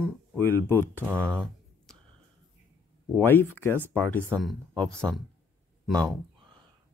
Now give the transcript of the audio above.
Will boot wipe cache partition option now.